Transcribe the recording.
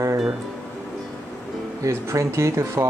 Is printed for.